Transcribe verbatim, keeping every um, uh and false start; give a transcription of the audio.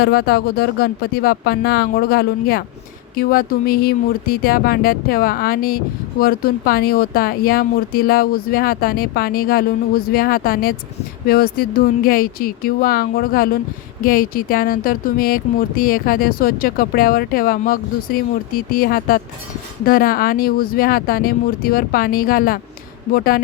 सर्वात अगोदर गणपती बाप्पांना आंघोळ घालून घ्या किंवा तुम्ही ही मूर्ती त्या भांड्यात ठेवा आणि वरतून पाणी ओता. या मूर्तीला उजव्या हाताने पाणी घालून उजव्या हातानेच व्यवस्थित धुवून घ्यायची किंवा आंघोळ घालून घ्यायची. त्यानंतर तुम्ही एक मूर्ती एखाद्या स्वच्छ कपड्यावर ठेवा. मग दुसरी मूर्ती ती हातात धरा आणि उजव्या हाताने मूर्तीवर पाणी घाला. बोटाने.